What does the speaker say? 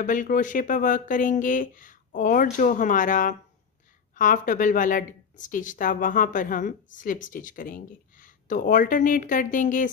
Double crochet पर work करेंगे और जो हमारा हाफ डबल वाला स्टिच था वहाँ पर हम स्लिप स्टिच करेंगे। तो ऑल्टरनेट कर देंगे।